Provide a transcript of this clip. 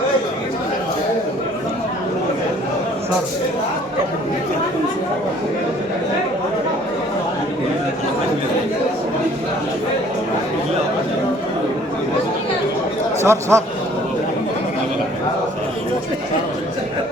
Sir. Sir, sir.